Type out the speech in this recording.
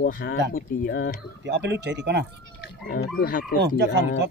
Hav puag tim, tim ob peb lub tsev tim ko na. Kwj ha puag tim.